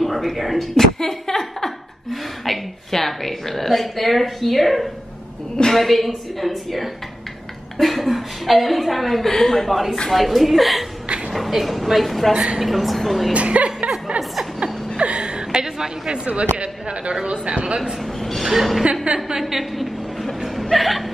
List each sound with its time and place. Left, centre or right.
0.0 s speech: centre
0.7 s a sound: centre
2.4 s a woman's voice: centre
9.3 s a woman's voice: centre
13.3 s speech: right
14.6 s chuckle: right
16.3 s speech: right
18.4 s a woman's voice: centre
19.1 s speech: right
19.5 s a sound: centre
20.7 s a woman's voice: centre